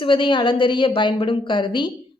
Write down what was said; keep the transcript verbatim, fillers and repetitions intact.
வீசுவதை அளந்தறிய பயன்படும் கருவி.